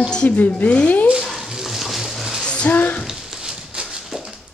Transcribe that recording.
Petit bébé. Ça.